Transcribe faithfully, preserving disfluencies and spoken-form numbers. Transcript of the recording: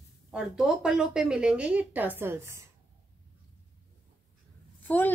और दो पल्लों पे मिलेंगे ये टसल्स। फुल।